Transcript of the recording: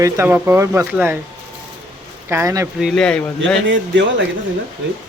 रोहिता बापा पण बसलाय. काय नाही, फ्रीली आहे बसलाय. देवा लागेल ना त्याला?